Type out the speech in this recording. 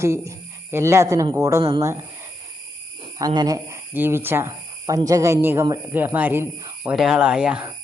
എല്ലാത്തിനും കൂടെ നിന്ന് അങ്ങനെ ജീവിച്ച പഞ്ചകന്യകമാരിൽ ഒരാളായ.